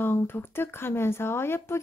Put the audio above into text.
독특하면서 예쁘게.